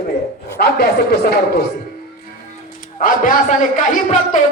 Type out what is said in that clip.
अभ्यास तो समर्थ. अभ्यासाने काही प्राप्त होत.